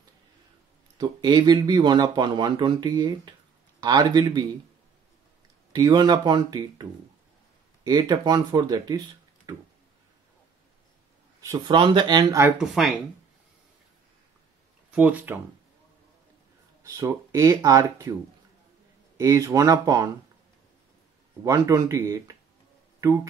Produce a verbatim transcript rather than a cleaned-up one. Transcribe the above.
So A will be one upon one twenty-eight, R will be T one upon T two, eight upon four, that is two. So from the end I have to find fourth term. So A R cube, A is one upon one twenty-eight, two.